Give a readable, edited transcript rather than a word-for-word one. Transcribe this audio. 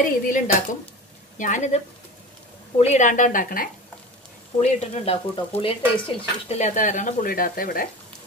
രീതിയിലുണ്ടാക്കും. ഞാനിത് പുളി ഇടാണ്ടാ ഉണ്ടാക്കണേ, പുളി ഇട്ടിട്ടുണ്ടാക്കും കേട്ടോ. പുളിയുടെ ടേസ്റ്റ് ഇഷ്ടമില്ലാത്ത കാരണമാണ് പുളി ഇടാത്ത ഇവിടെ.